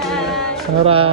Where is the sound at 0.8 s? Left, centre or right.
Centre.